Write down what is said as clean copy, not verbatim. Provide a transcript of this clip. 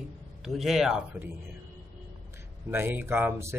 तुझे आफरी है। नहीं काम से।